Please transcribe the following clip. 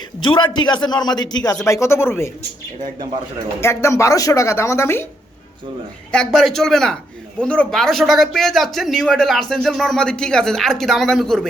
জোড়া ঠিক আছে, নর্মাদি ঠিক আছে। ভাই কত পড়বে? এটা একদম 1200 টাকা। একদম 1200 টাকা। দামাদামি চলবে না, একবারে চলবে না বন্ধুরা। 1200 টাকায় পেয়ে যাচ্ছেন নিউ আইডেল আর্সেঞ্জেল, নর্মাদি ঠিক আছে, আর কি দামাদামি করবে।